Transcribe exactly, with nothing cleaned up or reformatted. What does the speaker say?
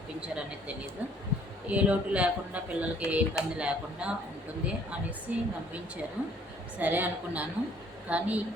పంపించారనేది తెలియదు. ఏ లోటు లేకుండా, పిల్లలకి ఏ ఇబ్బంది లేకుండా ఉంటుంది అనేసి పంపించారు. సరే అనుకున్నాను. కానీ.